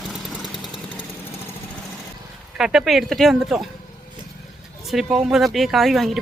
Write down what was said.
கட்டப்பை எடுத்துகிட்டே வந்துட்டோம். சரி, போகும்போது அப்படியே காய் வாங்கிட்டு.